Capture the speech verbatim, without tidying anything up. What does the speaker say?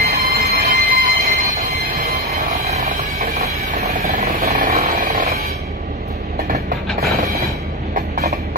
(no speech)